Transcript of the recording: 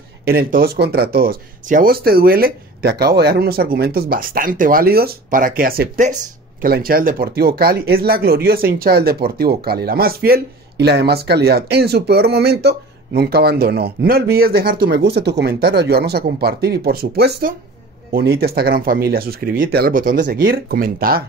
en el todos contra todos. Si a vos te duele, te acabo de dar unos argumentos bastante válidos para que aceptes que la hinchada del Deportivo Cali es la gloriosa hinchada del Deportivo Cali, la más fiel y la de más calidad. En su peor momento, nunca abandonó. No olvides dejar tu me gusta, tu comentario, ayudarnos a compartir y, por supuesto, unite a esta gran familia, suscríbete, dale al botón de seguir, comenta.